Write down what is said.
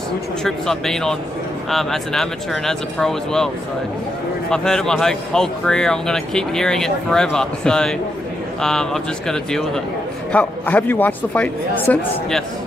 Trips I've been on as an amateur and as a pro as well. So I've heard it my whole career. I'm going to keep hearing it forever. So I've just got to deal with it. How have you watched the fight since? Yes.